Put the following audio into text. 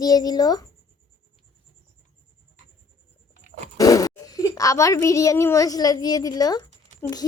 দিয়ে দিল। আবার বিরিয়ানি মশলা দিয়ে দিল। ঘি।